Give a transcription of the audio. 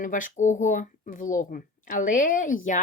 важкого влогу. Але я